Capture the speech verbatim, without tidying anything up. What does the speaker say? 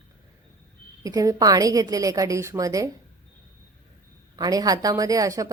इथे मी पाणी घेतलेलं एका डिशमध्ये आणि हातामध्ये अशा.